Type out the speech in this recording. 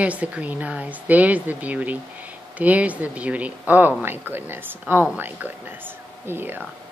There's the green eyes. There's the beauty. There's the beauty. Oh my goodness. Oh my goodness. Yeah.